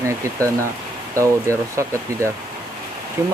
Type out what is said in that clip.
Kita nak tahu dia rosak ke tidak. Cuma